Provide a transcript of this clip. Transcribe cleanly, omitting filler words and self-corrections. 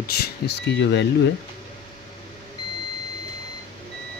इसकी जो वैल्यू है।